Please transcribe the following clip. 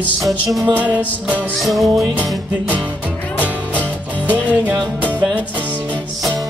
Such a modest mouse, so we could be fulfilling our fantasies.